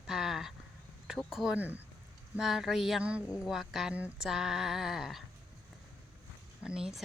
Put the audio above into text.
พา ทุกคน มาเลี้ยงวัวกันจ้า วันนี้